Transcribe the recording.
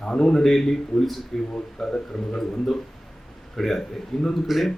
ಕಾನೂನಡಿಯಲ್ಲಿ ಪೊಲೀಸರು ಕೈಗೊಳ್ಳಬೇಕಾದ ಕ್ರಮಗಳು ಒಂದು ಕಡೆ ಆದರೆ, ಇನ್ನೊಂದು ಕಡೆ.